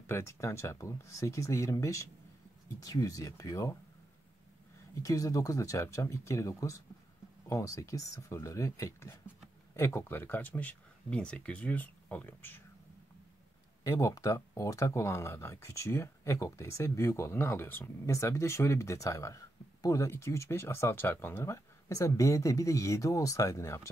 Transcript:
Pratikten çarpalım. 8 ile 25 200 yapıyor. 200 ile 9 ile çarpacağım. 2 kere 9 18, sıfırları ekle. Ekokları kaçmış? 1800 oluyormuş. EBOB'da ortak olanlardan küçüğü, EKOK'ta ise büyük olanı alıyorsun. Mesela bir de şöyle bir detay var. Burada 2, 3, 5 asal çarpanları var. Mesela B'de bir de 7 olsaydı ne yapacak?